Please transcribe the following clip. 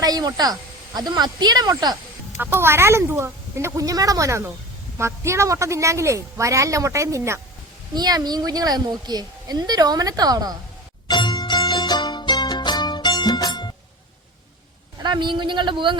ഈ മുട്ട? അത് മത്തിയുടെ മുട്ട. അപ്പൊ വരാലെന്തുവാ? നിന്റെ കുഞ്ഞമ്മയുടെ മോനാന്നോ? മത്തിയുടെ മുട്ട തിന്നാങ്കിലേ വരാലിന്റെ മുട്ടയും തിന്നാ. നീ ആ മീൻ കുഞ്ഞുങ്ങളെ നോക്കിയേ, എന്ത് രോമനത്തവാടാ. എടാ, മീൻ കുഞ്ഞുങ്ങളുടെ മുഖം.